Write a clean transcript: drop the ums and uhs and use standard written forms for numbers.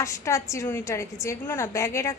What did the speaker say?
বাঁশটা চিরুনিটা রেখেছি। এগুলো না ব্যাগে।